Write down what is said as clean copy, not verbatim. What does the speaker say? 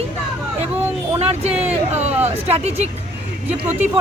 এবং ওনার যে স্ট্র্যাটেজিক যে প্রতিফলন।